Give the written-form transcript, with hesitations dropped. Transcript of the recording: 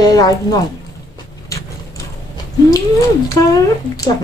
หลายๆ พี่น้อง แซ่บแซ่บ